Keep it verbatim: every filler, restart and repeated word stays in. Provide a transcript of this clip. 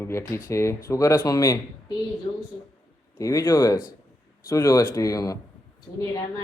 બેઠી છે. શું કરસ મમ્મી? ટીવી જોઉં છું. ટીવી જોવે છે? શું જોવે છે ટીવીમાં? જૂની રામાયણ.